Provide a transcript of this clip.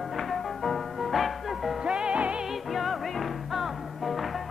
That the Savior is come.